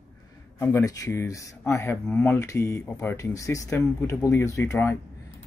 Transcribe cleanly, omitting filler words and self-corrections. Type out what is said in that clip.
I'm going to choose I have multi-operating system bootable USB drive.